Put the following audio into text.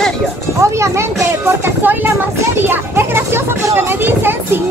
Seria. Obviamente, porque soy la más seria. Es gracioso porque me dicen sin